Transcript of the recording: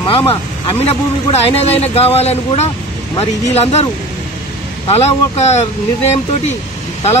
మామ అమ్మిన భూమి కూడా ఆయనదైనా కావాలని కూడా మరి వీళ్ళందరూ తలా ఒక నిర్ణయంతో తలా.